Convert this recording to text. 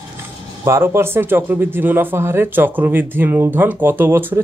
12% চক্রবৃদ্ধি মুনাফা হারে চক্রবৃদ্ধি মূলধন কত বছরে